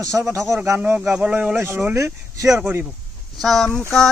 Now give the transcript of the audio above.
পাঠকৰ গানো গাবলৈ ওলাইছোঁ, হ'লে শ্বেয়াৰ কৰিব। চামকা।